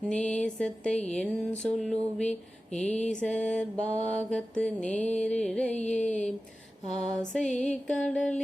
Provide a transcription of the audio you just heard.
நேசத்தை என் சொல்லுவீர் ஈசர் பாகத்து நேரிழையே. ஆசை கடலில்.